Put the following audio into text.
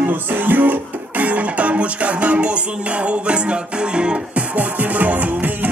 Сію і у тапочках на босу ногу вискакую, потім розумію.